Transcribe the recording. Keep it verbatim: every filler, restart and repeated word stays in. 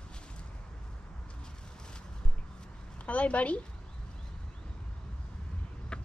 Hello, buddy.